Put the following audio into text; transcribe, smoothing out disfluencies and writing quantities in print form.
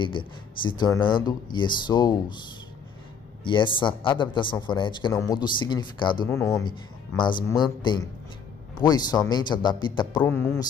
Se tornando Iesous. E essa adaptação fonética não muda o significado no nome, mas mantém, pois somente adapta a pronúncia.